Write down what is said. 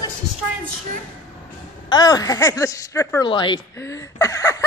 She's trying to strip. Oh, hey, the stripper light.